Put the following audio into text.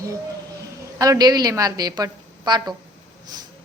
હાલો, ડેવી લે માર દે પાટો.